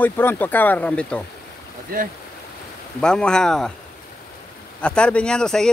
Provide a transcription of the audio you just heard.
Muy pronto acaba, Rambito. Así es. Vamos a estar viniendo seguido.